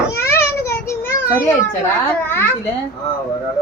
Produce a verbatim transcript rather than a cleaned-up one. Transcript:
ஏன் எனக்கு எதுவுமே சரியாயிடுச்சாடா நெத்தியில? ஆ, ஓரளவு.